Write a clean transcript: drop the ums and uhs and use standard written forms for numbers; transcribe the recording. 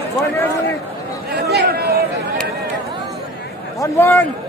1 1.